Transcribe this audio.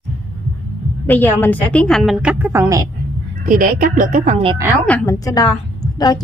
Bây giờ mình sẽ tiến hành mình cắt cái phần nẹp. Thì để cắt được cái phần nẹp áo nè, mình sẽ đo.